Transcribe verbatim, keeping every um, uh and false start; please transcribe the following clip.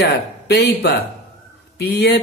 Paper, P A.